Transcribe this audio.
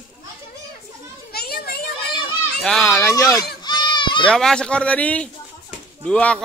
Ya, lanjut. Berapa skor tadi? 2.